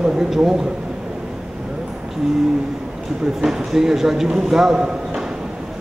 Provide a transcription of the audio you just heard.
Uma grande honra, né, que o prefeito tenha já divulgado.